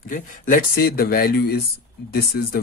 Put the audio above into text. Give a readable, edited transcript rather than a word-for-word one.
Okay, let's say the value is, this is the